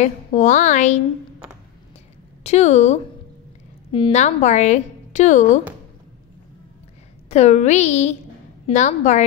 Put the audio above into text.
1, 2, number 2, 3, number.